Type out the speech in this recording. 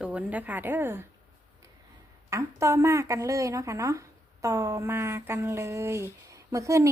0เด้อค่ะเด้อ เอาต่อมากันเลยเนาะค่ะเนาะต่อมากันเลย เมื่อคืน